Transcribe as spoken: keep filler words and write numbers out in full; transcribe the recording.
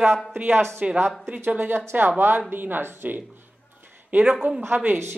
রাত্রি আসছে, রাত্রি চলে যাচ্ছে, আবার দিন আসছে। এরকম ভাবে।